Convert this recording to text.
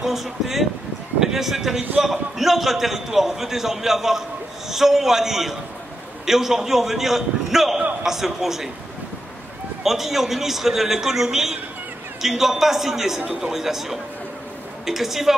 Consulté, eh bien ce territoire, notre territoire, veut désormais avoir son mot à dire. Et aujourd'hui, on veut dire non à ce projet. On dit au ministre de l'économie qu'il ne doit pas signer cette autorisation. Et que s'il va